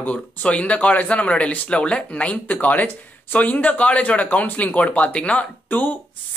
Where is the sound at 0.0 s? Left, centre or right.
Left.